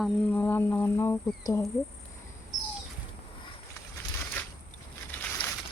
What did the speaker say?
রান্না বান্নাও করতে হবে।